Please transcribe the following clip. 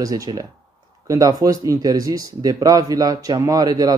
XII-lea, când a fost interzis de pravila cea mare de la.